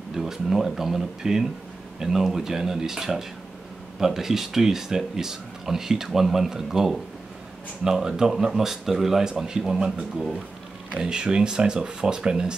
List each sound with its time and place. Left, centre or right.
0.1 s speech: centre